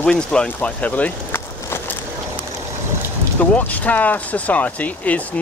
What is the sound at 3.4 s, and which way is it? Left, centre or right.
Speech, left.